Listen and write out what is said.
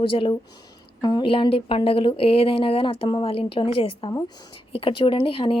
పూజలు, ఇలాంటి పండుగలు ఏదైనా కానీ అత్తమ్మ వాళ్ళ ఇంట్లోనే చేస్తాము. ఇక్కడ చూడండి, హనీ.